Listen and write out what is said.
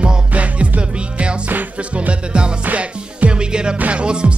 All that it's the BL Smooth Frisco, let the dollar stack. Can we get a pat or some?